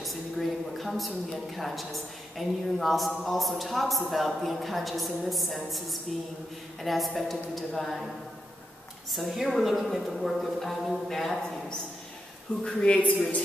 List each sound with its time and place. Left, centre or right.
0.0 s a woman's voice: centre
9.1 s a woman's voice: centre
12.6 s speech: left